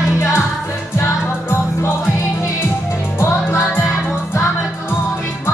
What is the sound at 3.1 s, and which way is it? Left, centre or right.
Music, left.